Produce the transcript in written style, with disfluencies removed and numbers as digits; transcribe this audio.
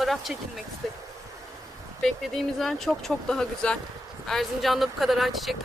Fotoğraf çekilmek istedim. Beklediğimizden çok çok daha güzel. Erzincan'da bu kadar ayçiçek.